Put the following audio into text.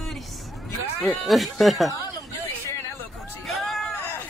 Girl, you sharing that little coochie.